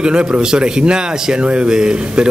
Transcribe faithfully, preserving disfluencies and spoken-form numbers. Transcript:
Que no es profesora de gimnasia, no es, pero